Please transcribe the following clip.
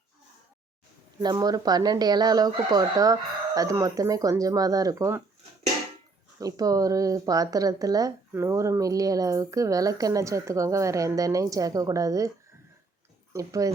நம்ம ஒரு 12 இலை அளவுக்கு போட்டோம், அது மொத்தமே கொஞ்சமாக தான் இருக்கும். இப்போ ஒரு பாத்திரத்தில் 100 மில்லி அளவுக்கு விளக்கெண்ணெய் சேர்த்துக்கோங்க. வேறு எந்த எண்ணெயும் சேர்க்கக்கூடாது. இப்போ.